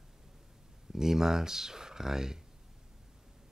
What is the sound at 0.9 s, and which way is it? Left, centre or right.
Speech, centre.